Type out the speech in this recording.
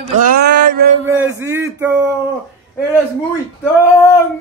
¡Ay, bebecito! ¡Eres muy tonto!